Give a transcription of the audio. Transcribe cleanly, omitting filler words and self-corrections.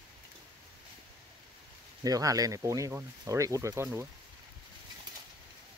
เดี๋ยวห้าเลนในปูนี่ก่อนเอาเรียกอุดไว้ก่อนดู